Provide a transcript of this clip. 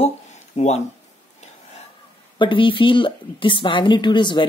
1. But we feel this magnitude is very